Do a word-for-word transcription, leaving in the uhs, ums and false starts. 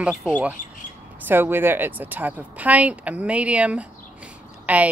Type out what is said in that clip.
Number four. So whether it's a type of paint, a medium, a